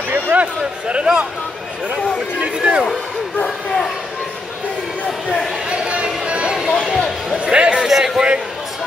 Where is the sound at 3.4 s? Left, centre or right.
Centre.